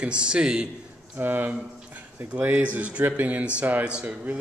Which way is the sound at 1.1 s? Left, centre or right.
Right.